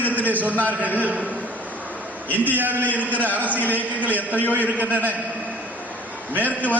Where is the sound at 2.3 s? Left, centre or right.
Right.